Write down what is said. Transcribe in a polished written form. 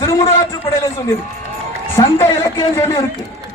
திருமுருகாற்றுப்படையில சொல்லியிருக்கு, சங்க இலக்கியம் சொல்லி இருக்கு.